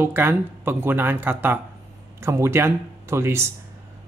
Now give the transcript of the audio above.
Penggunaan kata. Kemudian tulis.